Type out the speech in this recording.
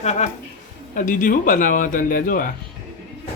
આ દીદી શું બનાવવા તને લેજો આ.